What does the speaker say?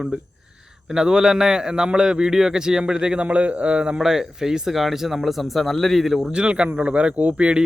ഉണ്ട്. പിന്നെ അതുപോലെ തന്നെ നമ്മൾ വീഡിയോ ഒക്കെ ചെയ്യുമ്പോഴത്തേക്ക് നമ്മൾ നമ്മുടെ ഫേസ് കാണിച്ച് നമ്മൾ നല്ല രീതിയിൽ ഒറിജിനൽ കണ്ടിട്ടുള്ളൂ, വേറെ കോപ്പി അടി.